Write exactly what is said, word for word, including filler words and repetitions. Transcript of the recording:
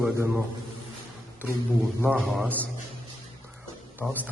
Виведено трубу на газ та.